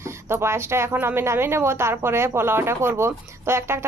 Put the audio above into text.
তো পায়েসটা এখন আমি নামিয়ে নেবো, তারপরে পোলাওটা করব। তো একটা একটা।